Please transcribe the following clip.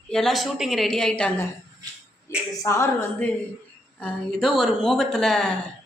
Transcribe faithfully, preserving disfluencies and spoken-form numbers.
எல்லாம் shooting ready ஆகிட்டாங்க. எங்கள் சார் வந்து அஹ், ஏதோ ஒரு மோகத்தில்.